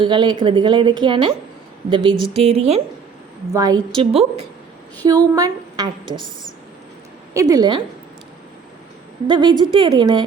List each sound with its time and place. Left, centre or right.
0.0 s a woman's voice: right
3.5 s a woman's voice: centre
5.0 s a woman's voice: centre
7.3 s a woman's voice: centre
9.2 s a woman's voice: right